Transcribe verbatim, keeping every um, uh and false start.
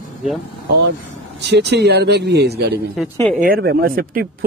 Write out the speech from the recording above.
जी हाँ। और छः छः एयर बैग भी है इस गाड़ी में। छः छः एयर बैग, मतलब सेफ्टी।